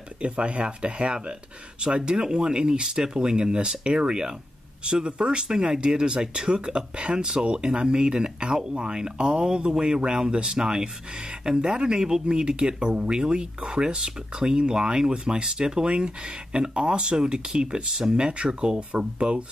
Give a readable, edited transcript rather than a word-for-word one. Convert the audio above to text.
If I have to have it. So I didn't want any stippling in this area. So the first thing I did is I took a pencil and I made an outline all the way around this knife, and that enabled me to get a really crisp, clean line with my stippling, and also to keep it symmetrical for both